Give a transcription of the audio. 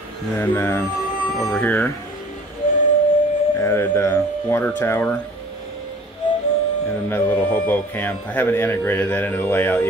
And then over here, added a water tower and another little hobo camp. I haven't integrated that into the layout